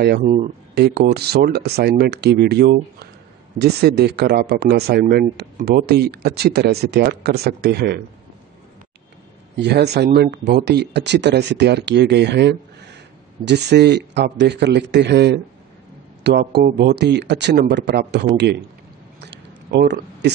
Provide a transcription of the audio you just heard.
आया हूँ एक और सोल्ड असाइनमेंट की वीडियो, जिससे देखकर आप अपना असाइनमेंट बहुत ही अच्छी तरह से तैयार कर सकते हैं। यह असाइनमेंट बहुत ही अच्छी तरह से तैयार किए गए हैं, जिससे आप देखकर लिखते हैं तो आपको बहुत ही अच्छे नंबर प्राप्त होंगे। और इस